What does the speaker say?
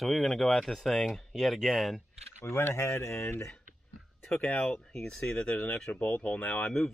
So we're gonna go at this thing yet again. We went ahead and took out, you can see that there's an extra bolt hole now. I moved